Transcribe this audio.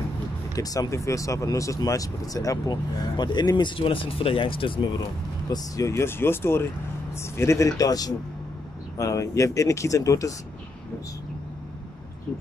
You get something for yourself. I know it's not much, but it's an apple. Yeah. But any message you want to send for the youngsters, my bro? Because your story is very, very touching. You have any kids and daughters? Yes.